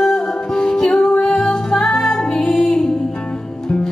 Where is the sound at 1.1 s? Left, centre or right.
Centre.